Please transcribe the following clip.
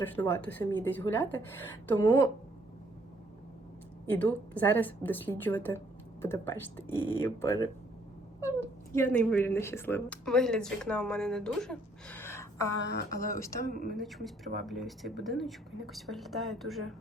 Страшнувато самі десь гуляти, тому іду зараз досліджувати Будапешт. І, боже, я неймовірно щаслива. Вигляд з вікна у мене не дуже, але ось там мене чомусь приваблює ось цей будиночок, він якось виглядає дуже.